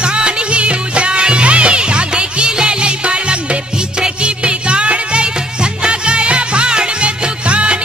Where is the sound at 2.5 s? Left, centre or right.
Right.